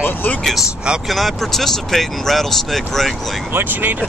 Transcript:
But Lucas, how can I participate in rattlesnake wrangling? What you need to